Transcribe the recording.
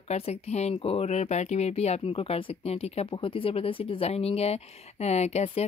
कर सकते हैं इनको और पार्टी वेयर भी आप इनको कर सकते हैं, ठीक है। बहुत ही ज़बरदस्त डिज़ाइनिंग है। कैसे।